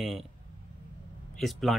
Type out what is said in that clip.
इस प्लांट।